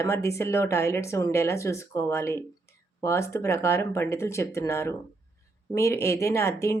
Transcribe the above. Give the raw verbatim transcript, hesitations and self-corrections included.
దిశల్లో toilets ఉండేలా చూసుకోవాలి. వాస్తు ప్రకారం పండితులు చెప్తున్నారు. మీరు ఏదైనా అద్దె.